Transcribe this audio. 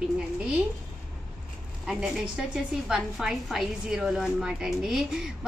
అండి. And next వచ్చేసి 1550లో అనమాట అండి.